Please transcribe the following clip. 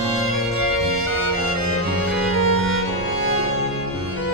(no speech)